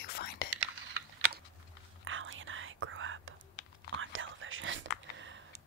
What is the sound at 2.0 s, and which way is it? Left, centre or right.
Whispering, right.